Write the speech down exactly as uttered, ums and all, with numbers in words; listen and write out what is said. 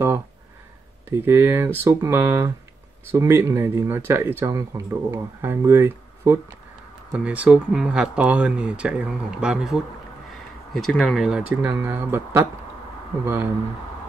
To. Thì cái súp uh, súp mịn này thì nó chạy trong khoảng độ hai mươi phút, còn cái súp hạt to hơn thì chạy trong khoảng ba mươi phút. Thì chức năng này là chức năng bật tắt và.